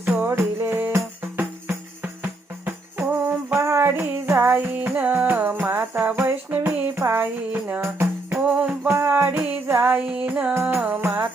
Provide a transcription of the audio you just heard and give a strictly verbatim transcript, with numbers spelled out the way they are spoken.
सोडिले. ओम पहाडी जाईन, माता वैष्णवी पाहीन. ओम पहाडी जाईन, माता.